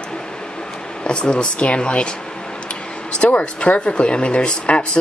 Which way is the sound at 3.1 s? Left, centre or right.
Left.